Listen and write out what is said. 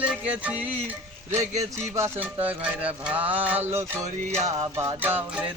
রেখেছি রেখেছি বাসন্ত ঘরে ভালো করিয়া বাজাও রে।